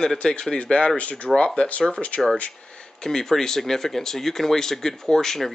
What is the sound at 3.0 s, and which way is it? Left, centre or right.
Speech, centre.